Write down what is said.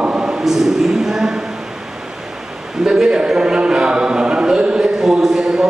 Cái sự tín thác. Chúng ta biết là trong năm nào mà năm tới cũng thế thôi, sẽ có.